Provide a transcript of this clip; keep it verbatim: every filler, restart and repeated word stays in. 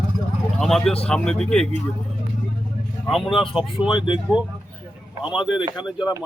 আমাদের সামনের দিকে এগিয়ে যেতে হবে। আমরা সবসময় দেখব আমাদের এখানে যারা।